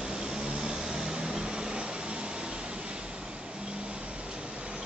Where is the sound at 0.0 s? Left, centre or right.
Centre.